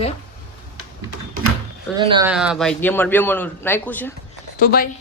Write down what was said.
તો છે ને આ ભાઈ ગેમર બેમરનું નાખ્યું છે. તો ભાઈ.